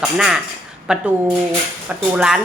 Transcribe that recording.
กับหน้าประตูร้าน